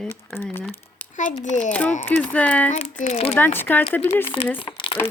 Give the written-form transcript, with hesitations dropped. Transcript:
Evet, aynen. Hadi. Çok güzel. Hadi. Buradan çıkartabilirsiniz.